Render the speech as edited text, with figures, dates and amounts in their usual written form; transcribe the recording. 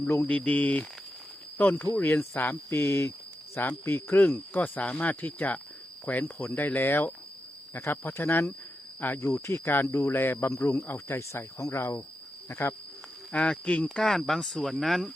รุงดีๆ ต้นทุเรียน 3 ปี 3 ปีครึ่งก็สามารถที่จะแขวนผลได้แล้ว นะครับ เพราะฉะนั้น อยู่ที่การดูแลบำรุงเอาใจใส่ของเรานะครับ กิ่งก้านบางส่วนนั้น